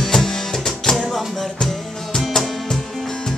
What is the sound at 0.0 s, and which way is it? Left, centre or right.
Music, centre.